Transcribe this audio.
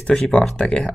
Questo ci porta che